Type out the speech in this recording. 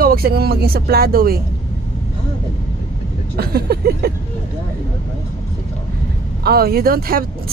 Huwag siyang maging suplado eh. هذا الجانب دائما ما يخلق فكرة. Oh, you don't have.